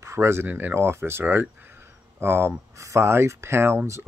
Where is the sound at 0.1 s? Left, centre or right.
Right.